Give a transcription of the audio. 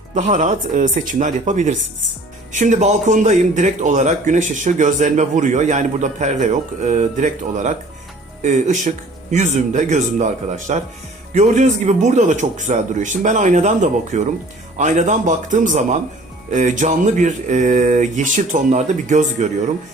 Daha rahat seçimler yapabilirsiniz. Şimdi balkondayım. Direkt olarak güneş ışığı gözlerime vuruyor. Yani burada perde yok. Direkt olarak ışık yüzümde, gözümde arkadaşlar. Gördüğünüz gibi burada da çok güzel duruyor. Şimdi ben aynadan da bakıyorum. Aynadan baktığım zaman canlı bir yeşil tonlarda bir göz görüyorum.